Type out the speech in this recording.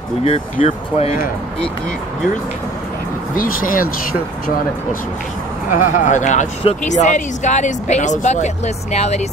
Well, you're playing. Yeah. These hands shook John Entwistle's. I shook. He said he's got his bass bucket list now that he's